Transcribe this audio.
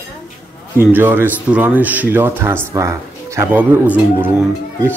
اینجا رستوران شیلات هست و کباب اوزونبرون.